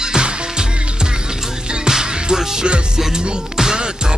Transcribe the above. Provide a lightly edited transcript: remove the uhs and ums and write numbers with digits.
Fresh as a new pack. I